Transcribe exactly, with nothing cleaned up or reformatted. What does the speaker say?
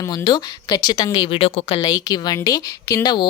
ముందు ఖచ్చితంగా ఈ వీడియోకి ఒక లైక్ ఇవ్వండి. కింద.